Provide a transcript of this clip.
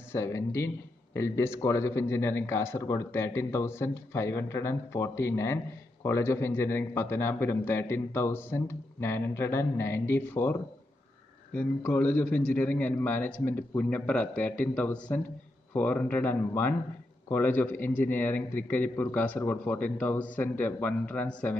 17. LBS College of Engineering Kasaragod 13,549. College of Engineering Pathanapuram 13,994. Then College of Engineering and Management Punnapra 13,401. College of Engineering Trikaripur Kasaragod 14,170.